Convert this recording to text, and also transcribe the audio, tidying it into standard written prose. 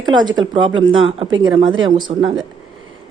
Psychological problem தான் அப்படிங்கிற மாதிரி அவங்க சொன்னாங்க.